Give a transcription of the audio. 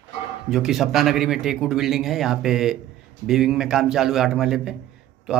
जो कि सपना नगरी में टेकवुड बिल्डिंग है। यहाँ पे बीविंग में काम चालू है 8 महले पे। तो।